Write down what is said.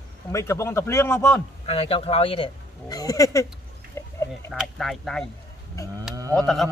មេឃកំពុងតែភ្លៀងបងប្អូន អាថ្ងៃចង់ខ្លោចទេ នេះដៃដៃដៃអូត។